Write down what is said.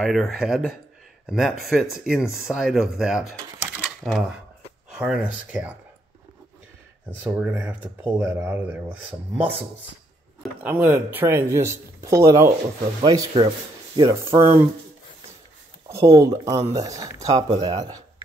Rider head, and that fits inside of that harness cap. And so we're gonna have to pull that out of there with some muscles. I'm gonna try and just pull it out with a vice grip, get a firm hold on the top of that.